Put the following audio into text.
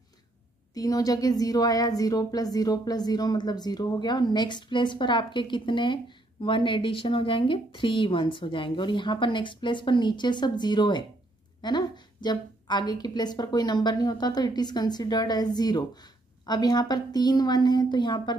तीनों जगह 0 आया, 0 प्लस 0 प्लस 0 मतलब 0 हो गया। और नेक्स्ट प्लेस पर आपके कितने 1 एडिशन हो जाएंगे, 3 वंस हो जाएंगे। और यहाँ पर नेक्स्ट प्लेस पर नीचे सब 0 है, है ना। जब आगे की प्लेस पर कोई नंबर नहीं होता तो it is considered as 0। अब यहाँ पर 3 1 है तो यहाँ पर।